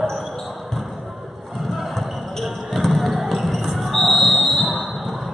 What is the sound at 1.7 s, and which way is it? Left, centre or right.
Basketball bounce, centre.